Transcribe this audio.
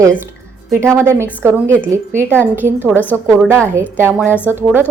Paste पिठामध्ये mix करून घेतली. पीठ आणखीन थोडंसं कोरडं आहे, त्यामुळे असं थोडं.